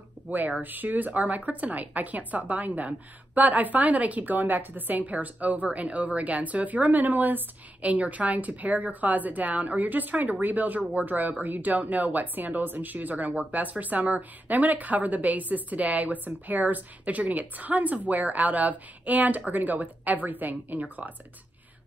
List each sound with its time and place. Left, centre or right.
0.6 s a woman's voice: right